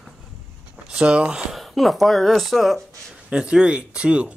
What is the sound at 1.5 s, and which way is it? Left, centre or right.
Speech, centre.